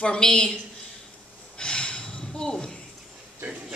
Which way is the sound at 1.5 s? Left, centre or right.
Left.